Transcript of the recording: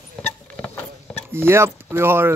Japp, vi har.